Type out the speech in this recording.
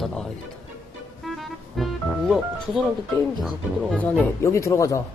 나와야겠다. 뭐야, 저 사람도 게임기 갖고 들어가자네. 여기 들어가자.